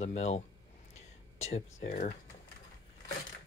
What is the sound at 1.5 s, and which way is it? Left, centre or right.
Speech, left.